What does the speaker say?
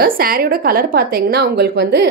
சாரியோட கலர் பார்த்தீங்கன்னா உங்களுக்கு வந்து